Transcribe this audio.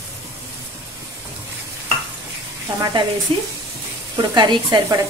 టమాటా వేసి ఇప్పుడు కర్రీకి సరిపడ